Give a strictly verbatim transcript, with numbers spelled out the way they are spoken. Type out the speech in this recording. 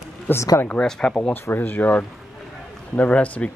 This is kind of grass Papa wants for his yard. Never has to be